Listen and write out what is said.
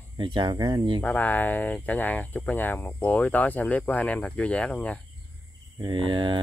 Rồi chào các anh Nhiên. Bye bye cả nhà, chúc cả nhà một buổi tối xem clip của hai anh em thật vui vẻ luôn nha. Rồi.